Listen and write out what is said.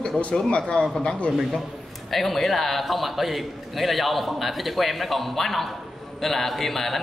Trận đấu sớm mà phần thắng thuộc về mình không? Em không nghĩ là không ạ, bởi vì nghĩ là do một phần là thể chất của em nó còn quá non, nên là khi mà đánh.